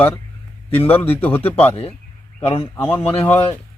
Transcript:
তিনবারও দিতে হতে পারে, কারণ আমার মনে হয়।